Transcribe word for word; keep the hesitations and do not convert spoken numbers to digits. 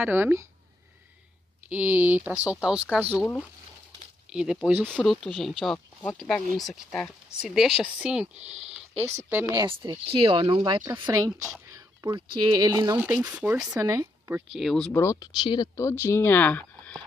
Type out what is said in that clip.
Arame. E para soltar os casulos. E depois o fruto, gente, ó. Ó que bagunça que tá. Se deixa assim, esse pé mestre aqui, ó, não vai pra frente. Porque ele não tem força, né? Porque os brotos tiram todinha.